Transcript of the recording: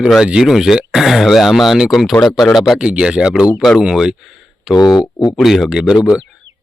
મિત્રો, આ જીરું છે. હવે આમાં આની કોમ થોડાક પારડા પાકી ગયા છે. આપણે ઉપાડવું હોય તો ઉપડી શકે, બરોબર.